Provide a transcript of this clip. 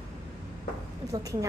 Looking